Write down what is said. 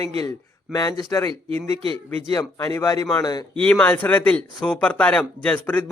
മാഞ്ചസ്റ്ററിൽ ഇന്ത്യക്ക് വിജയം അനിവാര്യമാണ്. ഈ മത്സരത്തിൽ സൂപ്പർ താരം ജസ്പ്രീത്.